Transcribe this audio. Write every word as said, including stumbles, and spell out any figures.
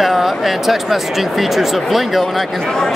Uh, and text messaging features of Vlingo, and I can